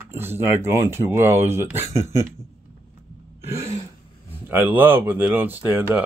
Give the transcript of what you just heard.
This is not going too well, is it? I love when they don't stand up.